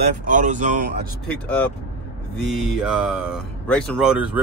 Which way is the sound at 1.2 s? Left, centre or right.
Centre.